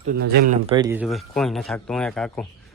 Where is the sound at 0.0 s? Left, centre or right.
Right.